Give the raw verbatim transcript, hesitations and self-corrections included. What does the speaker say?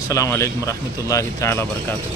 அஸ்ஸலாமு அலைக்கும் வரஹ்மத்துல்லாஹி தஆலா வபரகாத்துஹு.